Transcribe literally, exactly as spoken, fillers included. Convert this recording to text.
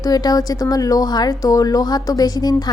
তো এটা হচ্ছে তোমার লোহার, তো লোহা তো বেশি দিন থাকে।